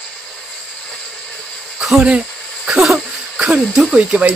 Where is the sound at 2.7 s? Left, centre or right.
Centre.